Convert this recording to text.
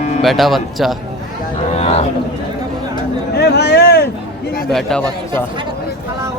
বেটা বাচ্চা, বেটা বাচ্চা।